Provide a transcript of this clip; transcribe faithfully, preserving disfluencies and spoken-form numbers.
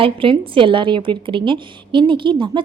Hi friends, எல்லோரும் எப்படி இருக்கிறீங்க? இன்றைக்கி நம்ம